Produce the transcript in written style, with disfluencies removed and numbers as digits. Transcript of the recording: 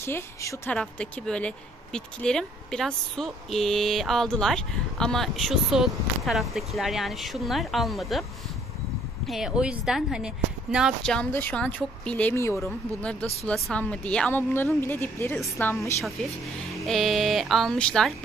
Ki şu taraftaki böyle bitkilerim biraz su aldılar. Ama şu sol taraftakiler, yani şunlar almadı. O yüzden hani ne yapacağımı da şu an çok bilemiyorum. Bunları da sulasam mı diye. Ama bunların bile dipleri ıslanmış hafif. Almışlar.